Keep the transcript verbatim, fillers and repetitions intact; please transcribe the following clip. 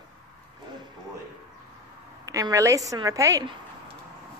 Good boy. And release and repeat.